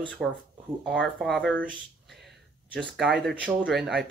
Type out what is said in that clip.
Those who are fathers, just guide their children. I